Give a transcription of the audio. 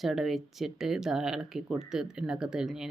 അവിടെ വെച്ചിട്ട് ഇതാ ഇളക്കി കൊടുത്ത് എണ്ണയൊക്കെ തെളിഞ്ഞതിന്.